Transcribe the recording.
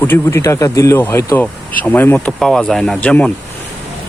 কোটি কোটি টাকা দিলেও হয়তো সময় মতো পাওয়া যায় না। যেমন